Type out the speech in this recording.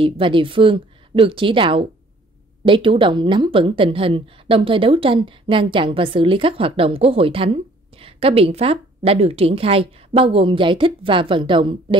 Và địa phương được chỉ đạo để chủ động nắm vững tình hình, đồng thời đấu tranh, ngăn chặn và xử lý các hoạt động của hội thánh. Các biện pháp đã được triển khai, bao gồm giải thích và vận động để.